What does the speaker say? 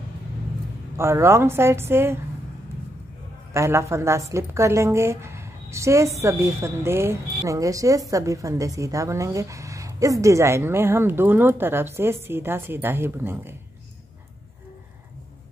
और wrong side से पहला फंदा स्लिप कर लेंगे, शेष सभी फंदे बुनेंगे, शेष सभी फंदे सीधा बुनेंगे। इस डिज़ाइन में हम दोनों तरफ से सीधा सीधा ही बुनेंगे।